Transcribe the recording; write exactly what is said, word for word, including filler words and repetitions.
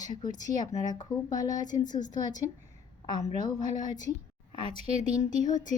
আশা করছি আপনারা খুব ভালো আছেন, সুস্থ আছেন, আমরাও ভালো আছি। আজকের দিনটি হচ্ছে।